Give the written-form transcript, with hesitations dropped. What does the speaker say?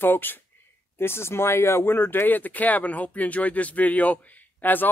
Folks, this is my winter day at the cabin. Hope you enjoyed this video. As